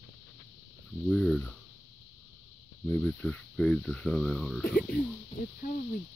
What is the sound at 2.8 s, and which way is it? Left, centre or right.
Speech, centre.